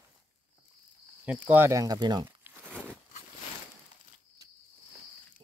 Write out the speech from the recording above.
เห็ดกอแดงครับพี่น้อง